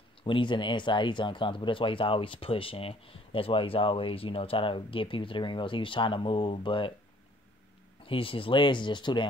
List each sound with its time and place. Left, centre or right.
0.2 s speech: left
8.0 s speech: left